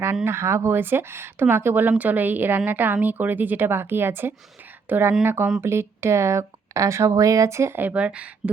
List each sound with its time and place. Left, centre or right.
0.3 s speech: right
1.9 s speech: right
3.7 s speech: right
4.9 s speech: right
5.2 s speech: right
7.8 s speech: right